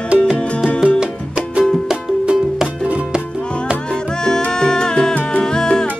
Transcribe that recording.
(no speech)